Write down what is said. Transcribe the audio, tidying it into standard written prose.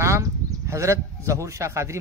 नाम हज़रत ज़हूर शाह क़ादरी।